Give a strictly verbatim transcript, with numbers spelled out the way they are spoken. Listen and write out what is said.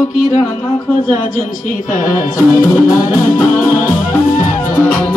किरण नखोज जुनसित।